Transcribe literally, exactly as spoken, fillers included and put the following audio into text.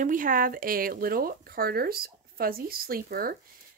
And we have a little Carter's Fuzzy Sleeper.